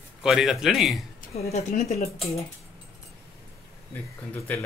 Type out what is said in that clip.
କରେଇ ତାତିଲାଣି। କରେଇ ତାତିଲାଣି, ତେଲ ପକେଇବା। ଦେଖନ୍ତୁ ତେଲ।